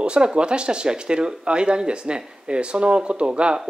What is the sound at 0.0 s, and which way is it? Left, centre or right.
Speech, right.